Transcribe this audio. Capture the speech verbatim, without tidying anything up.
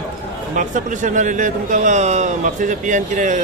Mapusa police स्टेशनार येयले तुमकां म्हापशेच्या पी आयन कितें?